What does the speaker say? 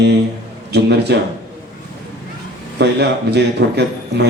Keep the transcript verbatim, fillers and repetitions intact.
जुन्नरच्या पहिल्या म्हणजे थोडक्यात.